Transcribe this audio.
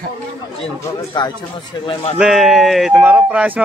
Le, tomaro prize.